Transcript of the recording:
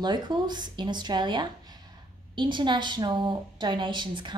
Locals in Australia. International donations come.